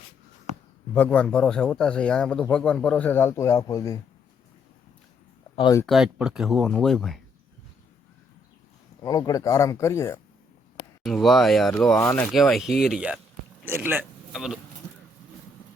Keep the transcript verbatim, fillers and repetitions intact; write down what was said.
ભગવાન ભરોસે હોતા છે. અહીંયા બધું ભગવાન ભરોસે ચાલતું હોય આખો દી. આવી કાંઈક પડકે હોવાનું હોય ભાઈ. ઘણું ઘડીક આરામ કરીએ. વાહ યાર, જો આને કહેવાય હીર યાર. એટલે આ બધું.